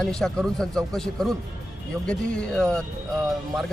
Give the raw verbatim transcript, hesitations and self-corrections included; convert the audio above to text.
शहानिशा करून सन चौकशी करून योग्य ती अ, अ, मार्ग.